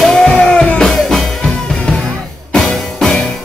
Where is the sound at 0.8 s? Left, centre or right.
Centre.